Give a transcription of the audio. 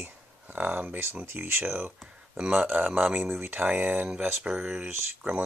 Based on the TV show, the Mummy movie tie-in, Vespers, Gremlin.